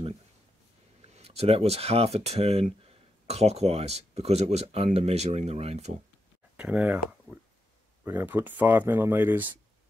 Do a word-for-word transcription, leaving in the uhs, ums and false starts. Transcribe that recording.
So that was half a turn clockwise because it was under measuring the rainfall. Okay, now we're going to put five millimeters.